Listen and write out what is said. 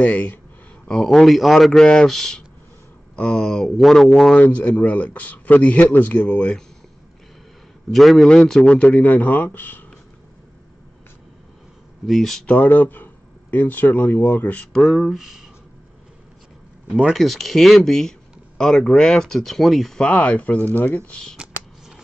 Only autographs, 101s, and relics for the hitless giveaway. Jeremy Lin to 139 Hawks. The startup insert Lonnie Walker Spurs. Marcus Camby autographed to 25 for the Nuggets.